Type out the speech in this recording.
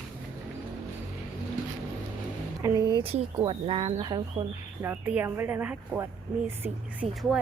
อันนี้ที่กรวดน้ำนะคะทุกคน เดี๋ยวเตรียมไว้เลยนะคะ กรวดมีสี่ถ้วย